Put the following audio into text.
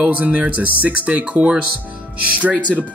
Goes in there. It's a 6-day course, straight to the